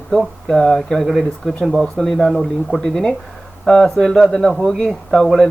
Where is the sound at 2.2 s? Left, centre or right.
Centre.